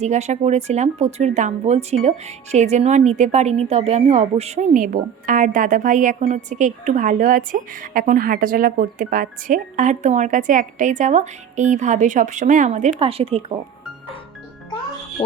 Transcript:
জিজ্ঞাসা করেছিলাম, প্রচুর দাম বলছিল, সেই জন্য আর নিতে পারিনি, তবে আমি অবশ্যই নেব। আর দাদাভাই এখন হচ্ছে কি একটু ভালো আছে, এখন হাঁটাচলা করতে পারছে। আর তোমার কাছে একটাই চাওয়া, এইভাবে সবসময় আমাদের পাশে থেকো।